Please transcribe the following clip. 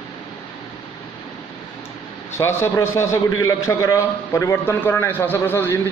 ଶ୍ୱାସ ପ୍ରଶ୍ୱାସକୁ ଟିକେ ଲକ୍ଷ୍ୟ କର, ପରିବର୍ତ୍ତନ କର ନାହିଁ। ଶ୍ୱାସ ପ୍ରଶ୍ୱାସ ଯେମିତି।